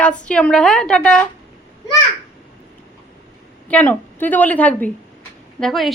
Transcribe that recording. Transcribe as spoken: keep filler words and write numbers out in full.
আসছি আমরা, হ্যাঁ, টাটা। কেন? তুই তো বলি থাকবি। দেখো এই।